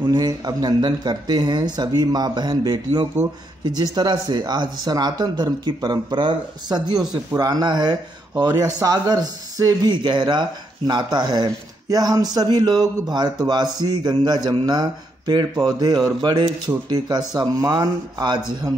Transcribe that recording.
उन्हें अभिनंदन करते हैं सभी माँ बहन बेटियों को कि जिस तरह से आज सनातन धर्म की परंपरा सदियों से पुराना है और यह सागर से भी गहरा नाता है। यह हम सभी लोग भारतवासी गंगा जमुना पेड़ पौधे और बड़े छोटे का सम्मान आज हम।